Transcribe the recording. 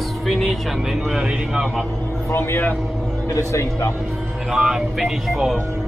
Finish, and then we're heading home up from here to the center. And I'm finished for.